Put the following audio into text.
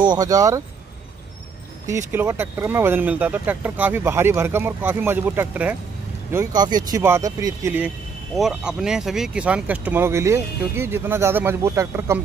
2030 kilo का tractor में वजन मिलता है। तो ट्रैक्टर काफ़ी भारी भरकम और काफ़ी मजबूत ट्रैक्टर है, जो कि काफ़ी अच्छी बात है प्रीत के लिए और अपने सभी किसान कस्टमरों के लिए, क्योंकि जितना ज़्यादा मजबूत ट्रैक्टर कम।